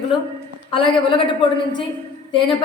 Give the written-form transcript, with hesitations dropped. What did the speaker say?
అలాగే ఉలగడ్డపోడు నుంచి తేనె.